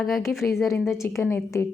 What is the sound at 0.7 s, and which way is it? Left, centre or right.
A woman's voice, left.